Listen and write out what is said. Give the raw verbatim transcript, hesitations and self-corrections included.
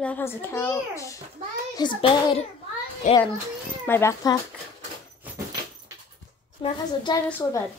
Matt has a couch, his bed, and my backpack. Matt has a dinosaur bed.